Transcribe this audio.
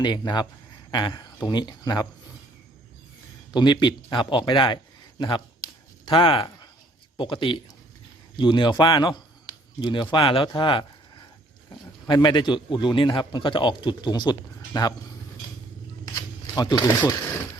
เองนะครับ ตรงนี้นะครับ ตรงนี้ปิดนะครับออกไม่ได้นะครับ ถ้า ปกติ อยู่เหนือฝ้าเนาะ อยู่เหนือฝ้าแล้วถ้า ไม่ได้จุดอุดรูนี้นะครับ มันก็จะออกจุดสูงสุดนะครับ ออกจุดสูงสุด